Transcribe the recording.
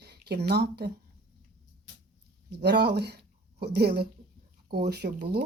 Кімнати. Збирали, ходили, в кого що було.